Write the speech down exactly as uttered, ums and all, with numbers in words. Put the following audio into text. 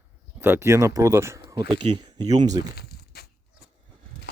Так, є на продаж отакий юмзик.